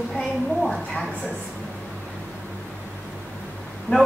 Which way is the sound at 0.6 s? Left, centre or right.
Centre.